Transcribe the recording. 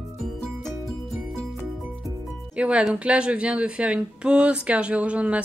Et voilà, donc là je viens de faire une pause car je vais rejoindre ma